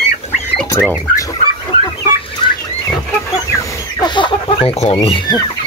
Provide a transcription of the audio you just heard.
Pronto. Não come.